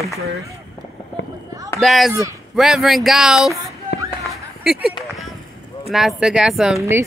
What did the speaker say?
There's Reverend Golf. And I still got some.